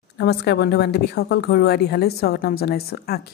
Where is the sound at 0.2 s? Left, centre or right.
Left.